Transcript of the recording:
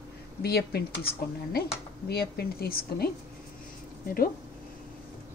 బియ్యపిండి తీసుకోండి అండి. బియ్యపిండి తీసుకుని మీరు.